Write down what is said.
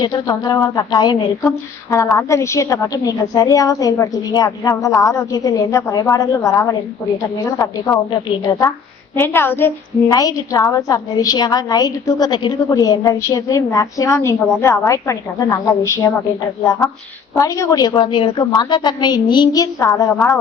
விஷயத்தில் தொந்தரவுகள் கட்டாயம் இருக்கும். ஆனால் அந்த விஷயத்தை மட்டும் நீங்கள் சரியாக செயல்படுத்துவீங்க அப்படின்னா உடல் ஆரோக்கியத்தில் எந்த குறைபாடுகளும் வராமல் இருக்கக்கூடிய தன்மைகள் கண்டிப்பாக உண்டு அப்படின்றது தான். ரெண்டாவது, நைட் டிராவல் சார்ந்த விஷயங்கள், நைட்டு தூக்கத்தை கெடுக்கக்கூடிய எந்த விஷயத்தையும் மேக்சிமம் நீங்கள் வந்து அவாய்ட் பண்ணிக்கிறது நல்ல விஷயம் அப்படின்றதுக்காக. படிக்கக்கூடிய குழந்தைகளுக்கு மந்தத்தன்மை நீங்கி சாதகமான.